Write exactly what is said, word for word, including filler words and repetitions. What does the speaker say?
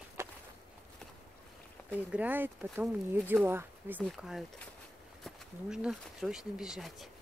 Поиграет, потом у нее дела возникают. Нужно срочно бежать.